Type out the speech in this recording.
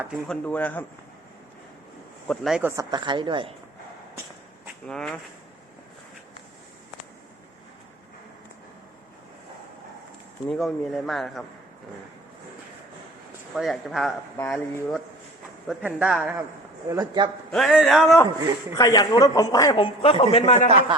ากถึงคนดูนะครับ กดไลค์กด subscribe ด้วย นะ ทีนี้ก็ไม่มีอะไรมากนะครับ ก็อยากจะพามารีวิวรถแพนด้านะครับเออรถแก๊ป เฮ้ยเดี๋ยวใครอยากดูรถผมก็ให้ผมก็คอมเมนต์มานะครับ